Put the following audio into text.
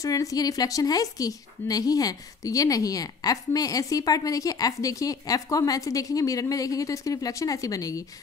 Students ये reflection है इसकी? नहीं है, तो ये नहीं है। एफ में, सी पार्ट में देखिए, एफ देखिए, एफ को हम ऐसे देखेंगे, मिरर में देखेंगे तो इसकी रिफ्लेक्शन ऐसी बनेगी।